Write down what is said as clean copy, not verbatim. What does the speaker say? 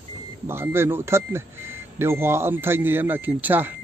Bán về nội thất này, điều hòa âm thanh thì em đã kiểm tra.